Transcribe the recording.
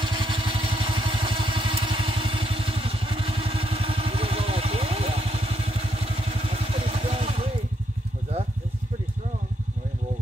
You're gonna go like this? Yeah. That's pretty strong tree. What's that? This is pretty strong. I can roll.